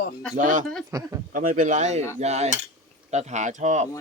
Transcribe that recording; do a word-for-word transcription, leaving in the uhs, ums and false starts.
เหรอ ก็ไม่เป็นไร ยายตาถาชอบ